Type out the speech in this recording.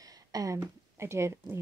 I did,